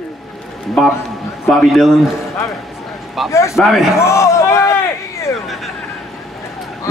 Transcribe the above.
Bobby Dylan. Bobby.